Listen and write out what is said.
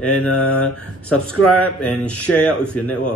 And subscribe and share with your network.